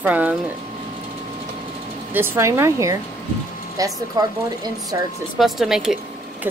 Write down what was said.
From this frame right here. That's the cardboard inserts. It's supposed to make it, because